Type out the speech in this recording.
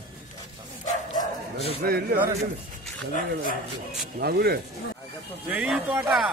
జై తోట.